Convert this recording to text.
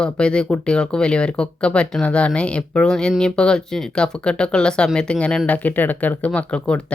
അപ്പോൾ ഇത് കുട്ടികൾക്കും വലിയവർക്കൊക്കെ പറ്റുന്നതാണ്. എപ്പോഴും ഇനിയിപ്പോൾ കഫക്കെട്ടൊക്കെ ഉള്ള സമയത്ത് ഇങ്ങനെ ഉണ്ടാക്കിയിട്ട് ഇടയ്ക്കിടയ്ക്ക് മക്കൾക്ക് കൊടുത്താൽ.